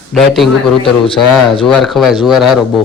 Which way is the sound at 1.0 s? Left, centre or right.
Centre.